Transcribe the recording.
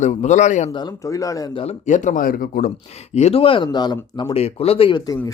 முதலாளியாக இருந்தாலும் தொழிலாளியாக இருந்தாலும் ஏற்றமாக இருக்கக்கூடும். எதுவாக இருந்தாலும் நம்முடைய குலதெய்வத்தையும்